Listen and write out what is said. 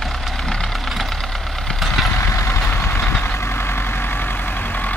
(no speech)